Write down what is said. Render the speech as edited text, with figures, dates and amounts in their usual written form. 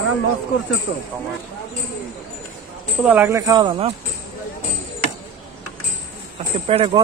Loss করছে তো। ক্ষুধা লাগলে খাওয়া দাওয়া না, আজকে পেটে।